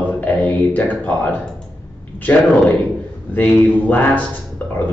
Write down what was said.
A decapod, generally the last or the